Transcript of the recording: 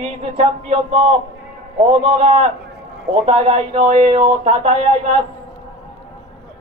リーズチャンピオンの小野がお互いの栄誉をたたえ合います。